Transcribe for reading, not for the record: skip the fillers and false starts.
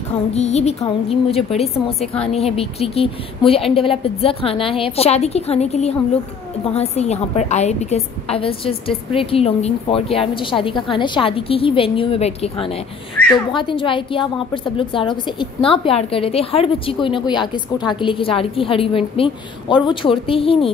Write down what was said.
खाऊंगी, ये भी खाऊंगी, मुझे बड़े समोसे खाने हैं बेकरी की, मुझे अंडे वाला पिज़्ज़ा खाना है। शादी के खाने के लिए हम लोग वहाँ से यहाँ पर आए because I was just desperately longing for कि यार मुझे शादी का खाना शादी के ही वेन्यू में बैठ के खाना है। तो बहुत इंजॉय किया। वहाँ पर सब लोग ज़ारा को से इतना प्यार कर रहे थे, हर बच्ची कोई ना कोई आके इसको उठा के लेके जा रही थी हर इवेंट में और वो छोड़ते ही नहीं।